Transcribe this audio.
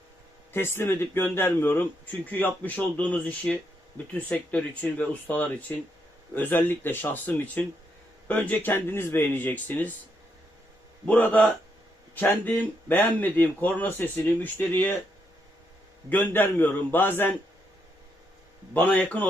Teslim edip göndermiyorum. Çünkü yapmış olduğunuz işi bütün sektör için ve ustalar için, özellikle şahsım için önce kendiniz beğeneceksiniz. Burada kendim beğenmediğim korna sesini müşteriye göndermiyorum. Bazen bana yakın